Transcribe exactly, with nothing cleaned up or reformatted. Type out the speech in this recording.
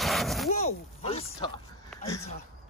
Wow, was? Alter. Alter.